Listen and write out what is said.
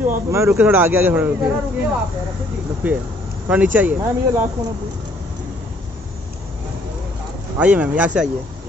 Ma'am रुकिए थोड़ा आगे आगे थोड़ा रुकिए, रुकिए थोड़ा नीचे आइए। मैम ये लास्ट कोना। आइए मैम यहाँ से आइए।